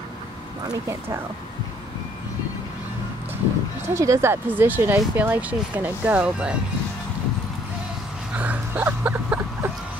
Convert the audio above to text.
Mommy can't tell. Every time she does that position, I feel like she's gonna go, but...